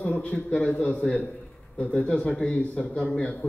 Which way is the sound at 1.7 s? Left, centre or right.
Left.